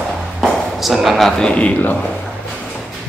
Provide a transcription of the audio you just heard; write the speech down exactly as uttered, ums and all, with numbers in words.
Saan lang natin yung ilaw.